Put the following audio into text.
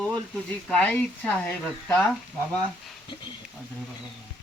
बोल, तुझी काय इच्छा आहे भक्ता? बाबा. अरे बाबा.